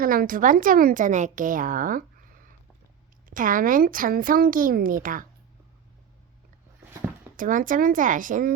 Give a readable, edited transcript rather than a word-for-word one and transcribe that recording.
그럼 두 번째 문제 낼게요. 다음은 전성기입니다. 두 번째 문제 아시는